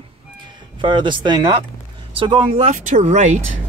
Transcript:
Fire this thing up. So going left to right,